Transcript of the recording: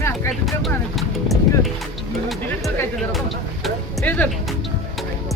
काय तर कर ना, डिलीट कर काय जरा. हे जर.